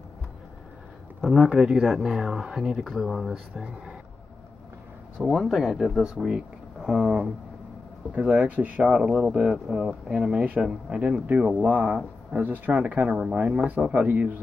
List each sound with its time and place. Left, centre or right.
1.2 s speech: centre
5.2 s speech: centre; by 14.3 s right